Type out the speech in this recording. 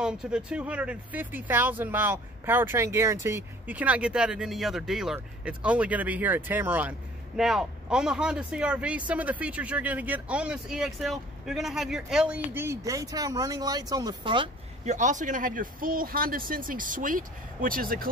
To the 250,000 mile powertrain guarantee. You cannot get that at any other dealer. It's only going to be here at Tameron. Now, on the Honda CR-V, some of the features you're going to get on this EXL, you're going to have your LED daytime running lights on the front. You're also going to have your full Honda Sensing Suite, which is a